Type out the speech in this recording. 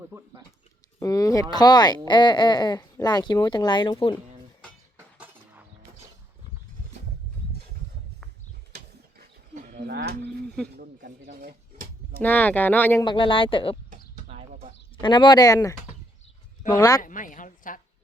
พุ่นบาด เห็ดค่อย เออเออเออล้างขี้หมูจังไรลงพุ่น แม่น เอาละ รุ่นกันพี่น้องเอ้ย หน้ากะเนาะยังบักละลายเติบ หลายบ่ปะ อันนั้นบ่แดนน่ะ หมองรัก ไม่เฮาซัก